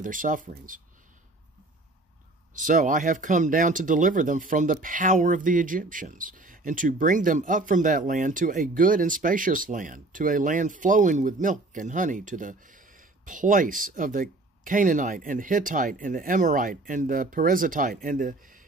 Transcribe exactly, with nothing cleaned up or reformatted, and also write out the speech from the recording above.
Their sufferings. So I have come down to deliver them from the power of the Egyptians, and to bring them up from that land to a good and spacious land, to a land flowing with milk and honey, to the place of the Canaanite and Hittite and the Amorite and the Perizzite and the